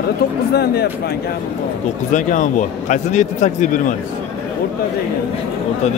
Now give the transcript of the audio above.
9dan deyapman, kami bor. 9dan kami bor. Qaysini 7-8 ga bermadingiz? O'rtadagi. O'rtada.